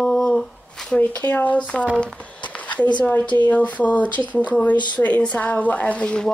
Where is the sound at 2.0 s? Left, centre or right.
Left.